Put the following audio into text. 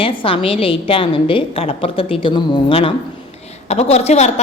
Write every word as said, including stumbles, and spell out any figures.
സമയം ലേറ്റാകുന്നുണ്ട്. കടപ്പുറത്തെത്തിയിട്ടൊന്ന് മുങ്ങണം. അപ്പോൾ കുറച്ച് വർത്താ.